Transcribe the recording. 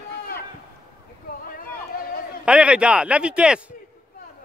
Allez Reda, la vitesse.